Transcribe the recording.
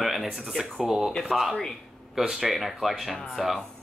And they sent us a cool pop. Free. Goes straight in our collection. Nice. So.